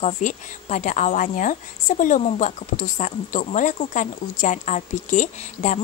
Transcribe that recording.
COVID pada awalnya sebelum membuat keputusan untuk melakukan ujian RPK dan.